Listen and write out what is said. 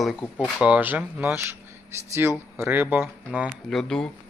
Покажемо наш стіл, риба на льоду.